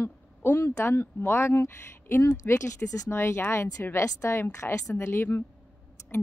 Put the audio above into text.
Um dann morgen in wirklich dieses neue Jahr, in Silvester, im Kreis der Lieben, in